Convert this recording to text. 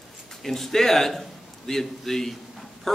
Instead, the